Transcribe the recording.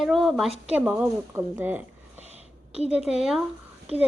맛있게 먹어볼 건데 기대돼요?